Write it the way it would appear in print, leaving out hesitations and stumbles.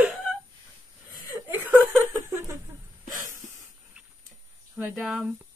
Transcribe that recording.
Hledám.